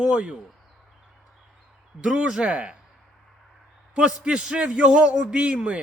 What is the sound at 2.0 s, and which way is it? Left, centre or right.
Speech, right.